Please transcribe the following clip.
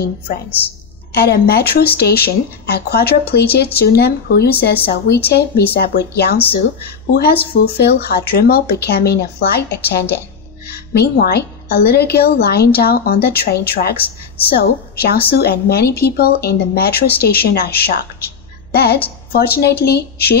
Friends. At a metro station, a quadriplegic Junam who uses a wheelchair meets up with Youngsu, who has fulfilled her dream of becoming a flight attendant. Meanwhile, a little girl lying down on the train tracks, so Youngsu and many people in the metro station are shocked. But fortunately, she